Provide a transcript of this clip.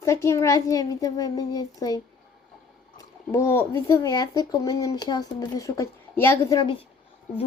W takim razie, widzowie, będzie tutaj. Bo widzowie, ja tylko będę musiała sobie wyszukać, jak zrobić.